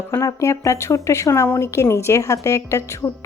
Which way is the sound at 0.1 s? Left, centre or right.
Left.